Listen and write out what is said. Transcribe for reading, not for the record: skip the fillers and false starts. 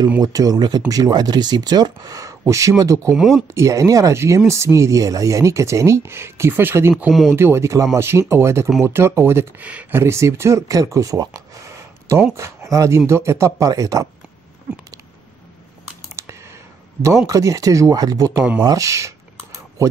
الموتور ولا كتمشي لواحد ال récepteur. وال schéma de commande يعني راه جاية من السمية ديالها، يعني كتعني كيفاش غادي نكومونديو هذيك la machine أو هذاك الموتور أو هذاك ال récepteur quel que soit. Donc حنا غادي نبداو étape par étape. Donc غادي نحتاجو واحد ال bouton marche.